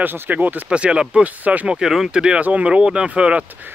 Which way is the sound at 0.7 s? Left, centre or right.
Right.